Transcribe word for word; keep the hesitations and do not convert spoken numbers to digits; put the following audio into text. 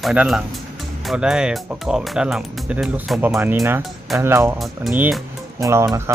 ไว้ด้านหลัง เราได้ประกอบด้านหลังจะได้รูปทรงประมาณนี้นะ แล้วเราเอาตัวนี้ของเรานะครับ